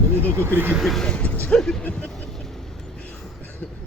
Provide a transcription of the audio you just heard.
Вони тільки кредитні карточки.